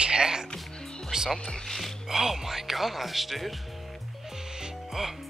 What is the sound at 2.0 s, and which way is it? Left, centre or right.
Speech, centre.